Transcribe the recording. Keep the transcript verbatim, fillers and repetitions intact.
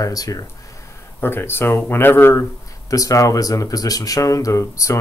Is here. Okay, so whenever this valve is in the position shown, the cylinder